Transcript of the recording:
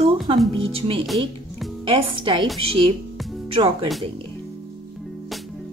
तो हम बीच में एक S type shape draw कर देंगे।